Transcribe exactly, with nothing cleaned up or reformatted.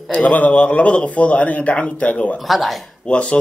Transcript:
Labada waa labada qofood oo ani aan gacan u taaga waa. Maxaa dhacay? Waa soo.